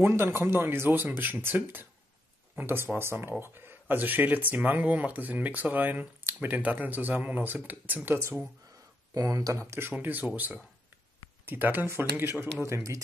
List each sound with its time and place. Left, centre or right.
0.0 s speech: right
9.1 s speech: right
12.6 s speech: right